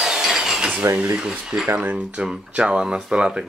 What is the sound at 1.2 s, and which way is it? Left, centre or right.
Speech, centre.